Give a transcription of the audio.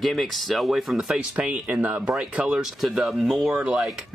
Gimmicks away from the face paint and the bright colors to the more like